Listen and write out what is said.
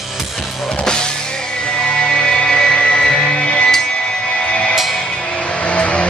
(no speech)